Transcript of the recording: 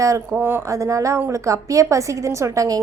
இருக்கும். அதனால அவங்களுக்கு அப்பயே பசிக்குதுன்னு சொல்லிட்டாங்க.